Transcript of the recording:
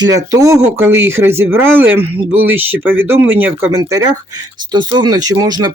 Для того, коли їх розібрали, були ще повідомлення в коментарях стосовно, чи можна.